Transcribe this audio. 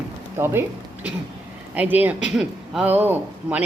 তবে এই যে ও মানে।